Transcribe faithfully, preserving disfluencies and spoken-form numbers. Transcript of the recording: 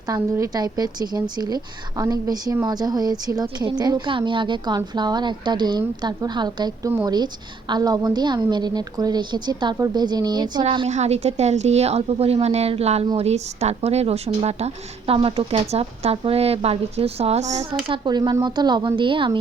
তান্দুরি টাইপের chicken chilli অনেক বেশি মজা হয়েছিল খেতে। আমি আগে কর্নফ্লাওয়ার, একটা ডিম, তারপর হালকা একটু মরিচ আর লবণ দিয়ে আমি ম্যারিনেট করে রেখেছি, তারপর ভেজে নিয়েছি। আমি হাঁড়িতে তেল দিয়ে অল্প পরিমাণের লাল মরিচ, তারপরে রসুন বাটা, টমেটো কেচাপ, তারপরে barbecue sauce, soya sauce আর পরিমাণ মতো লবণ দিয়ে আমি।